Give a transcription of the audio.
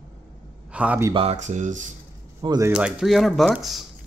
Hobby boxes. What were they, like 300 bucks?